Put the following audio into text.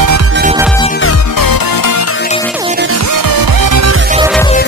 (no speech)